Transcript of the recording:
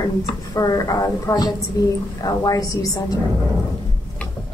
For the project to be YSU centered.